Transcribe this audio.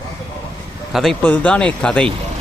கதைப்பதுதானே கதை.